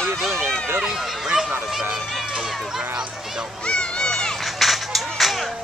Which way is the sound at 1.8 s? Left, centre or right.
Right.